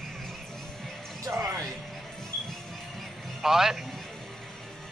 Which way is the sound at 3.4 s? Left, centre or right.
Centre.